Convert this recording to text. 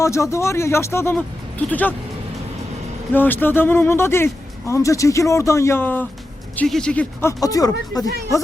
Cadı var ya, yaşlı adamı tutacak. Yaşlı adamın umurunda değil. Amca çekil oradan ya. Çekil çekil. Ah, atıyorum. Hadi hazır.